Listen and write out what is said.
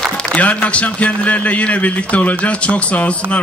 Yarın akşam kendileriyle yine birlikte olacağız. Çok sağ olsunlar.